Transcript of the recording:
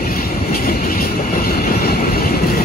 (no speech)